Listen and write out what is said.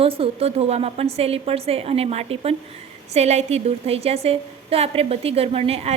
ધોશું તો ધોવામાં પણ સહેલી પડશે અને માટી પણ સહેલાઈથી દૂર થઈ જશે. તો આપણે બધી ગરમરને આ